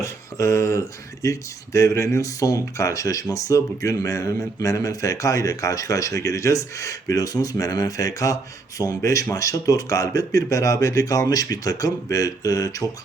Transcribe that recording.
İlk devrenin son karşılaşması bugün Menemen FK ile karşı karşıya geleceğiz. Biliyorsunuz Menemen FK son 5 maçta 4 galibiyet bir beraberlik almış bir takım ve çok